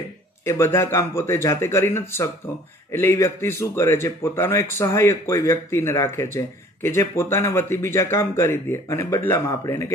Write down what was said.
એ બધા કામ પોતે જાતે કરી નથી શકતો, એટલે એ વ્યક્તિ શું કરે છે? પોતાનો એક સહાયક કોઈ વ્યક્તિને રાખે છે કે જે પોતાના વતી બીજા કામ કરી દે અને બદલામાં આપણે એને.